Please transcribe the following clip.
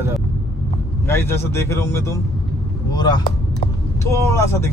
Guys जैसे देख रहे होंगे तुम, वो रहा थोड़ा सा दिख।